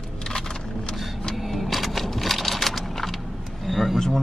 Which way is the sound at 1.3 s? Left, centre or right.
Centre.